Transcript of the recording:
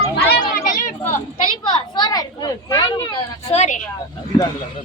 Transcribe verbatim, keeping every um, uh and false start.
தள்ளி போ, தள்ளி போ. சோறா இருக்கும் சோறு.